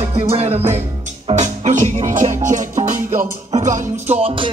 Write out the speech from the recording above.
Like your enemy. Yo, chickity check, check your ego. Who got you started?